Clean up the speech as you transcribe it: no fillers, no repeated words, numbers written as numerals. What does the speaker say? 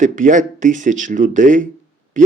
5 тисяч людей.